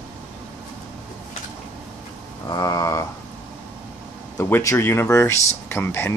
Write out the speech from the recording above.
The Witcher Universe Compendium.